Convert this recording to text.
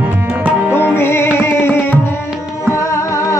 तुम्ही।